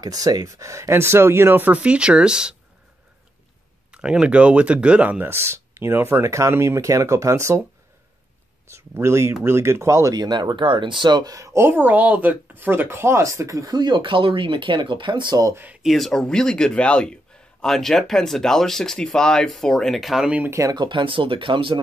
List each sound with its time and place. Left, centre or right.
0.0 s speech: right; by 2.5 s centre
3.9 s speech: centre
5.2 s speech: right
8.6 s speech: right
10.1 s speech: right
11.3 s speech: right
13.7 s speech: right
15.5 s speech: right
15.8 s a man's voice: centre
20.4 s speech: right
20.7 s speech: right